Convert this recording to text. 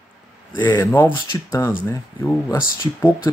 Novos Titãs, né? Eu assisti poucos.